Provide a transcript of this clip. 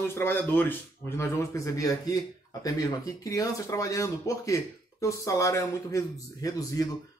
Dos trabalhadores, onde nós vamos perceber aqui, até mesmo aqui, crianças trabalhando. Por quê? Porque o salário era muito reduzido.